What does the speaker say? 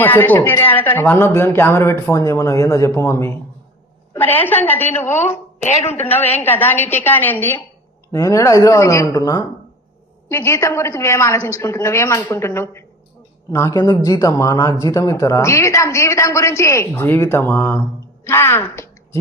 చెప్పు. అవన్నొద్దు కానీ కెమెరా పెట్టి ఫోన్ చేయమన్నావు, ఏందో చెప్పు మమ్మీ. మరి ఏం సంగతి? నువ్వు ఏడుంటున్నావు, ఏం కదా, నీ టికానేంది? నేనేడు హైదరాబాద్లో ఉంటున్నా. నీ జీవితం గురించి నువ్వేం ఆలోచించుకుంటున్నావు, ఏమనుకుంటున్నావు? నాకెందుకు జీతమ్మా? నాకు జీతం ఇస్తారా? జీవితం గురించి. జీవితమా? ఆ.